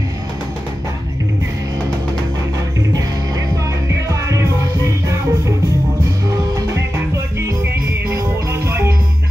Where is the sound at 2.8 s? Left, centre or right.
Right.